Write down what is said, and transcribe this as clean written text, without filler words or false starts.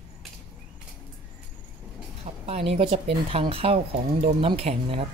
ครับป้ายนี้ก็จะเป็นทางเข้าของโดมน้ำแข็งนะครับ